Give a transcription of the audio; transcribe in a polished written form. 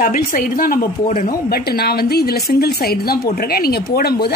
Double side தான் நம்ம போடணும். பட் நான் வந்து இதில் சிங்கிள் சைடு தான் போட்டிருக்கேன். நீங்கள் போடும்போது